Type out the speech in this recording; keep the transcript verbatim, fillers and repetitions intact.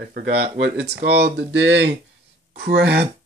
I forgot what it's called today. Crap.